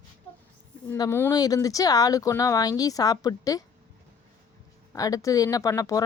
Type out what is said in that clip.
இந்த மூணும் இருந்துச்சு. ஆளுக்கு ஒன்றா வாங்கி சாப்பிட்டு அடுத்தது என்ன பண்ண போகிறோம்.